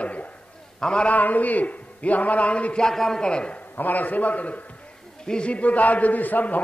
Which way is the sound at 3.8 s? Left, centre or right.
Left.